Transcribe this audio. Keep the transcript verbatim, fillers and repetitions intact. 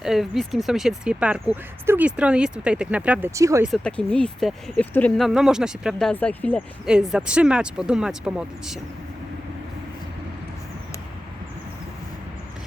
W bliskim sąsiedztwie parku. Z drugiej strony jest tutaj tak naprawdę cicho, jest to takie miejsce, w którym no, no można się, prawda, za chwilę zatrzymać, podumać, pomodlić się.